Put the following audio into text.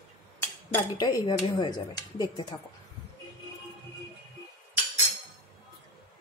বাকিটা এইভাবে হয়ে যাবে, দেখতে থাকো।